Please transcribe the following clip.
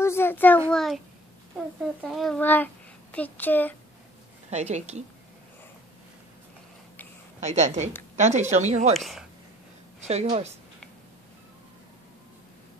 The picture. Hi, Drakey. Hi, Dante. Dante, show me your horse. Show your horse.